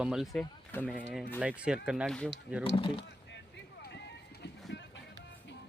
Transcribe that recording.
મળશે. તમે like, share કરી નાખજો જરૂરથી.